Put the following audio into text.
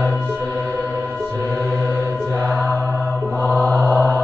是释迦牟。